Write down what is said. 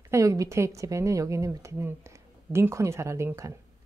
그다음 여기 밑에 집에는 여기는 밑에는 링컨이 살아. 링컨.